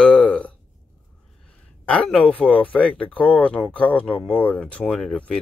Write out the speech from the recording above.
I know for a fact the cars don't cost no more than 20 to 50.